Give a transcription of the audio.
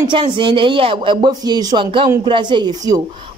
Nkyɛnsee na ɛyɛ ɛbɔ fie yi so a nka ho kura sɛ yɛ fie o.